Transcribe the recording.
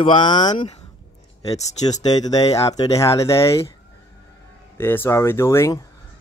Everyone, it's Tuesday today after the holiday. This is what we're doing.